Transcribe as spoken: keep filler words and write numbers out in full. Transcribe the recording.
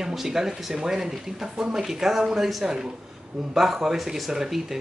Musicales que se mueven en distintas formas y que cada una dice algo. Un bajo a veces que se repite.